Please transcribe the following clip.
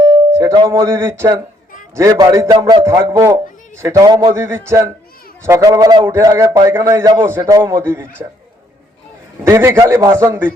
সেটাও মোদি দিচ্ছেন। যে বাড়িতে আমরা থাকবো সেটাও মোদি দিচ্ছেন। সকালবেলা উঠে আগে পায়খানায় যাব সেটাও মোদি দিচ্ছেন। দিদি খালি ভাষণ দিচ্ছেন।